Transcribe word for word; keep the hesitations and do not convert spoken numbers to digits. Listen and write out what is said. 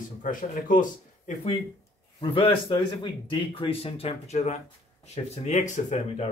In pressure. And of course, if we reverse those, if we decrease in temperature, that shifts in the exothermic direction.